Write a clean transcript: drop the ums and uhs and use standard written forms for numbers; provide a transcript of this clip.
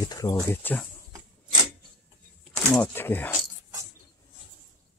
들어오겠죠? 뭐 어떻게 해요.